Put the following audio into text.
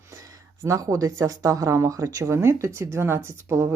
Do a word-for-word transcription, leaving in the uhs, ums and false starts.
Знаходиться в ста грамах речовини, то ці дванадцять з половиною.